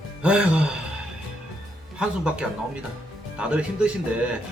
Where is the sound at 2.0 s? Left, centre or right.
Centre.